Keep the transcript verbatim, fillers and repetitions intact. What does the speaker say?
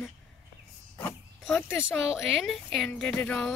Plugged this all in and did it all.